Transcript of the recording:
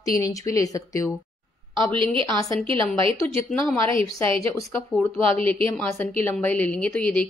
3 inch भी ले सकते हो। अब लेंगे आसन की लंबाई। तो जितना हमारा हिप साइज है उसका फोर्थ भाग लेके हम आसन की लंबाई ले लेंगे। तो ये देखिए।